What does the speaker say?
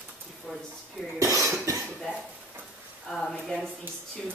before the Superior Court of Quebec against these two